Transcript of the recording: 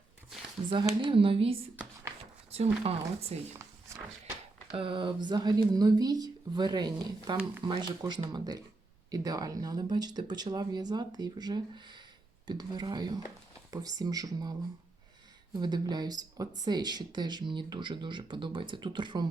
Взагалі в новій цьому, оцей. Взагалі в новій Верені там майже кожна модель ідеальна. Але, бачите, почала в'язати і вже підбираю по всім журналам. Видивляюсь. Оцей ще теж мені дуже-дуже подобається. Тут.